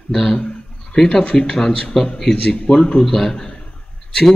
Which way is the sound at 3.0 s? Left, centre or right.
Centre.